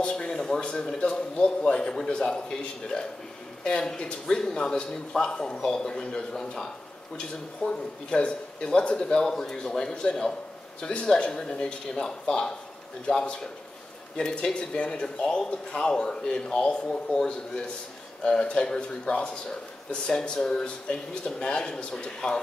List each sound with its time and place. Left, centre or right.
0.2 s speech: centre